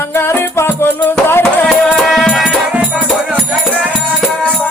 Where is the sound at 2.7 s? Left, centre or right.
Right.